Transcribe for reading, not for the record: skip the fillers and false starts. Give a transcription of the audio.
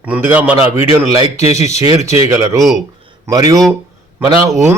ముందుగా మన వీడియోను లైక్ చేసి షేర్ చేయగలరు. మరియు మన ఓం